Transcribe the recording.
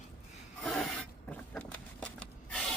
(no speech)